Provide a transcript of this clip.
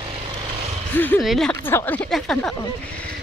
Relax ako, relax ako.